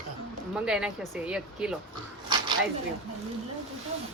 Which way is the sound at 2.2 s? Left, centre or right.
Centre.